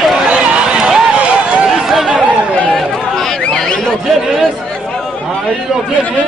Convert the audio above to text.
Sí, señor. Ahí lo tienes. Ahí lo tienes.